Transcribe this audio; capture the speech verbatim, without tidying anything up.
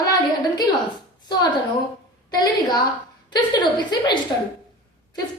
అలాగే అతనికి loss. So అతను తెలివిగా ఫిఫ్టీ రూపీస్కి పెంచుతాడు. ఫిఫ్టీ.